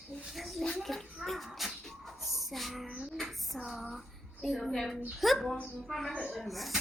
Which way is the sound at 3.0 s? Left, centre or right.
Centre.